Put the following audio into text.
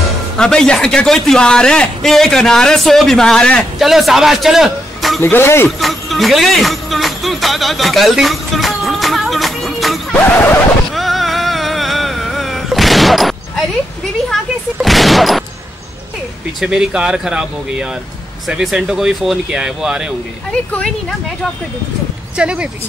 अबे यहाँ क्या कोई त्योहार है, एक अनार है 100 बीमार है। चलो शाबाश चलो। निकल गई? निकल गई, निकाल दी। अरे बेबी यहाँ कैसे? पीछे मेरी कार खराब हो गई यार, सर्विस सेंटर को भी फोन किया है, वो आ रहे होंगे। अरे कोई नहीं ना, मैं ड्रॉप कर देती हूँ। चलो बेबी।